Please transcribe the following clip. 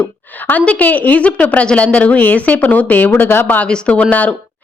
అందుకే ఈజిప్టు ప్రజలందరూ యోసేపును దేవుడుగా భావిస్తూ ఉన్నారు.